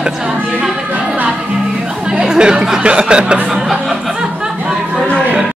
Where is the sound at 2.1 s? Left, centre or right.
Centre.